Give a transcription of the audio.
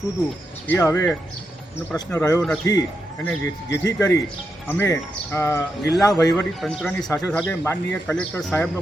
હતું એ હવે પ્રશ્ન રહ્યો નથી અને જેથી કરી અમે જિલ્લા વહીવટી તંત્રની સાથે સાથે માનનીય કલેક્ટર સાહેબનો.